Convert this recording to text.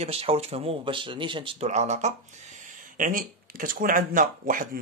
باش تحاولوا تفهموا باش نيشان تشدوا العلاقة. يعني كتكون عندنا واحد.